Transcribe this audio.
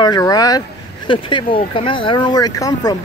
Cars arrive, people will come out. I don't know where it come from.